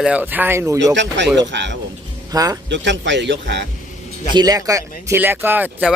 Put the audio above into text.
แล้วถ้าให้หนูยก ยกช่างไฟยกขาครับผม ฮะ ยกช่างไฟหรือยกขา ทีแรกก็จะ